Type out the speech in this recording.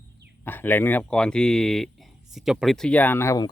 อ่ะแหล่งนี้ครับก่อนที่สิจบผลิตทุกอย่างนะครับผม